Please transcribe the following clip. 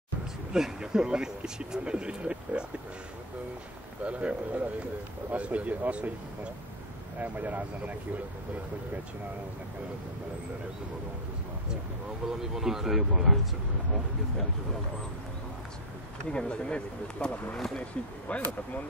Szívesen gyakorolni egy kicsit. Az, hogy most elmagyarázzam neki, hogy mit hogy kell csinálni, az nekem nem kell belevinni, ez látszik. Van valami vonal. Kintről jobban látszik. Igen, ezt én néztem, hogy talap nézni, és így olyanokat mond.